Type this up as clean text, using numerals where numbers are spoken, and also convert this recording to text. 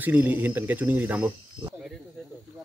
Si neli ahin pen ke choningri damlo.